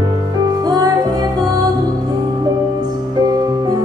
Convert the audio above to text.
For people and things.